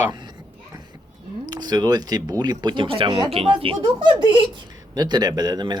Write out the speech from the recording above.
Сирої цибулі, потім в самому Слухайте, я до вас кінці. буду ходити. Не треба, да, до мене.